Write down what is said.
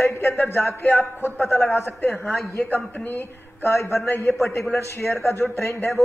के अंदर जाके आप खुद पता लगा सकते हैं, हाँ ये कंपनी का वरना ये पर्टिकुलर शेयर का जो ट्रेंड है वो।